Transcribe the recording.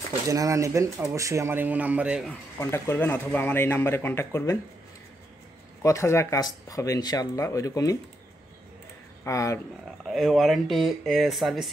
তো যেনারা নেবেন অবশ্যই আমার ইমো নাম্বারে কন্ট্যাক্ট করবেন অথবা আমার এই নাম্বারে কন্ট্যাক্ট করবেন। কথা যা কাজ হবে ইনশাআল্লাহ ওইরকমই। আর এই ওয়ারেন্টি সার্ভিস।